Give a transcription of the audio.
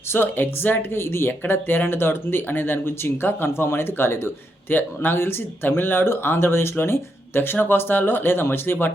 So ఎగ్జాక్ట్గా ఇది ఎక్కడ తీరాన్ని దాటుతుంది అనే దాని గురించి ఇంకా కన్ఫర్మ్ అనేది కాలేదు. నాకు తెలిసి తమిళనాడు, ఆంధ్రప్రదేశ్లోని దక్షిణ కోస్తాల్లో లేదా మచిలీపట్నం.